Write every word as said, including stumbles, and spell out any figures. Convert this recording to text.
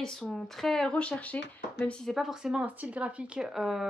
Ils sont très recherchés, même si c'est pas forcément un style graphique euh,